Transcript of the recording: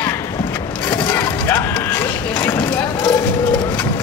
Ja.